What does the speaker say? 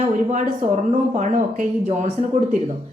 ഒരുപാട് സ്വർണവും പണവും ഒക്കെ ഈ ജോൺസണ് കൊടുത്തിരുന്നു.